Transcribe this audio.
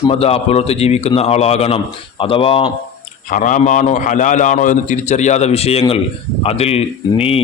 പുലർത്തി ജീവിക്കുന്ന ആളാകണം. അഥവാ ഹറാമാണോ ഹലാലാണോ എന്ന് തിരിച്ചറിയാത്ത വിഷയങ്ങൾ, അതിൽ നീ